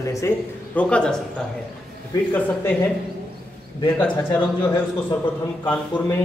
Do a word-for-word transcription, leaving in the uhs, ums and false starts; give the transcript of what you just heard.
से रोका जा सकता है। रिपीट कर सकते हैं, बेर का छाछा रोग जो है उसको सर्वप्रथम कानपुर में।